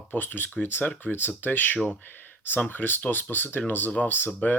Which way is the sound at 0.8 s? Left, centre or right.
Left.